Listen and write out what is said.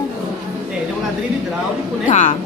É, ele é um ladrilho hidráulico, né? Tá.